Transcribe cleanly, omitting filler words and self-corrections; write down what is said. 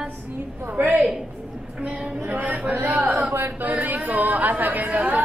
Pray! Puerto Rico, hasta que.